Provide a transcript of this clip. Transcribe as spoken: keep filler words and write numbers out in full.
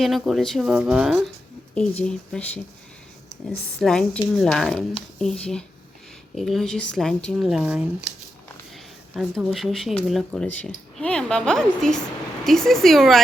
কেন করেছো বাবা? এই যে পাশে স্ল্যান্টিং লাইন, এই যে এগুলো হচ্ছে স্ল্যান্টিং লাইন। আর্ধ বসে বসে এগুলো করেছে। হ্যাঁ বাবা, this this is your.